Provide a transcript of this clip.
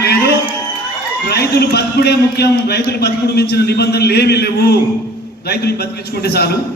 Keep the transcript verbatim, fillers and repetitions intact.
లేదు. రైతులు బతుకుడే ముఖ్యం. రైతులు బతుకుడు మించిన నిబంధనలు ఏమీ లేవు. రైతులు బతికించుకుంటే చాలు.